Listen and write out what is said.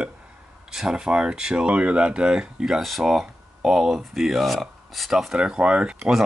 Just had a fire, chill. Earlier that day, you guys saw all of the stuff that I acquired. It wasn't.